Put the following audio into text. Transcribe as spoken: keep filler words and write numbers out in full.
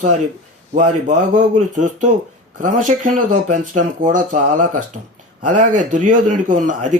వారి బాగోగులు చూస్తూ క్రమశిక్షణతో పెంచడం కూడా చాలా కష్టం. అలాగే దుర్యోధనుడికి ఉన్న అధిక.